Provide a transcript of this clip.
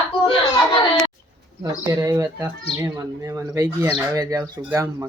અત્યારે આવ્યા હતા મહેમાન, મહેમાન વહી ગયા ને હવે જાઉં છું ગામમાં.